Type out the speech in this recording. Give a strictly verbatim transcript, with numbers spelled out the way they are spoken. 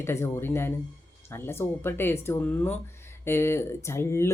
ചോറിനാൻ നല്ല super taste. ഒന്നും ചള്ള്.